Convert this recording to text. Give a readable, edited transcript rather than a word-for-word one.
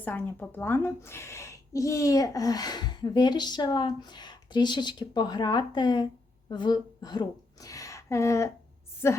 В'язання по плану і вирішила трішечки пограти в гру.